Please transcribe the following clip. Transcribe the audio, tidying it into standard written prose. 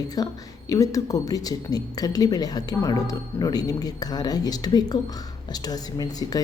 ಇವತ್ತು ಕೊಬ್ಬರಿ ಚಟ್ನಿ ಕಡಲೆಬೇಳೆ ಹಾಕಿ ಮಾಡೋದು. ನೋಡಿ, ನಿಮಗೆ ಖಾರ ಎಷ್ಟು ಬೇಕೋ ಅಷ್ಟು ಹಸಿಮೆಣಸಿಕಾಯಿ.